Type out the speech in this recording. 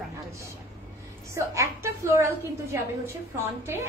So একটা floral কিন্তু যাবে হচ্ছে ফ্রন্টে।